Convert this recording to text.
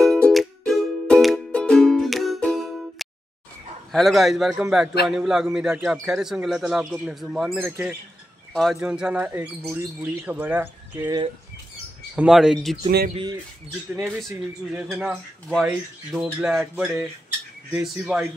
Hello guys, welcome back to our new vlog. उम्मीद है कि आप खैरियत से होंगे। अल्लाह ताला आपको अपने ज़ुबान में रखे। आज जो सा ना एक बुरी बुरी खबर है कि हमारे जितने भी सील चूज़े थे ना, वाइट, दो ब्लैक बड़े, देसी वाइट।